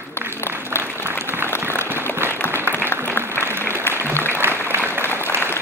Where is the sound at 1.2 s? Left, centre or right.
Right.